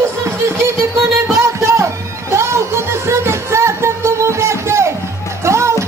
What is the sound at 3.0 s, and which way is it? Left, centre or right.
Music, right.